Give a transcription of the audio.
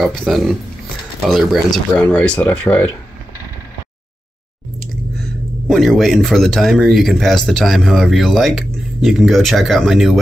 Up than other brands of brown rice that I've tried. When you're waiting for the timer, you can pass the time however you like. You can go check out my new